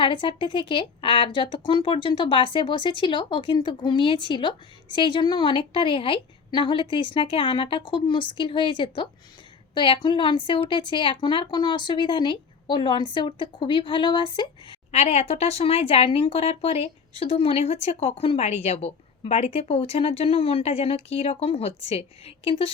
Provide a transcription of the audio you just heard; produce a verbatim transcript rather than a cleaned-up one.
সাড়ে চারটে থেকে, আর যতক্ষণ পর্যন্ত বাসে বসেছিল ও কিন্তু ঘুমিয়েছিল, সেই জন্য অনেকটা রেহাই, না হলে তৃষ্ণাকে আনাটা খুব মুশকিল হয়ে যেত। তো এখন লঞ্চে উঠেছে, এখন আর কোনো অসুবিধা নেই। ও লঞ্চে উঠতে খুবই ভালোবাসে। আর এতটা সময় জার্নি করার পরে শুধু মনে হচ্ছে কখন বাড়ি যাব, বাড়িতে পৌঁছানোর জন্য মনটা যেন কী রকম হচ্ছে, কিন্তু।